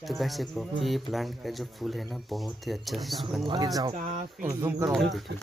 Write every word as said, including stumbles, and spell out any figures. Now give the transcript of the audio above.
तो गाइस ये coffee plant का जो फूल है ना, बहुत ही अच्छा से सुगंध आगे जाओ और जूम करो।